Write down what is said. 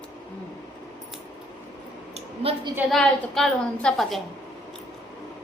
मटकीच्या डाळीचं कालवण, चपात्या.